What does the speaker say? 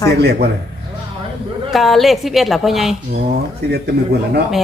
เสียงเรียกว่าอะไร กาเลข11ล่ะพ่อใหญ่ อ๋อ11เต็มมือพุ่นแล้วเนาะ